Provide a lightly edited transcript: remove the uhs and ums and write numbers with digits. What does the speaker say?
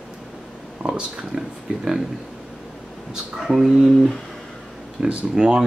I'll just kind of get in as clean and as long